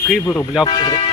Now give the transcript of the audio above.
Який виробляв.